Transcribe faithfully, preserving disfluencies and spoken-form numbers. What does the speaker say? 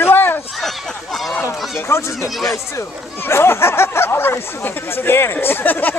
Last. Coaches need to race too. I'll race to the annex.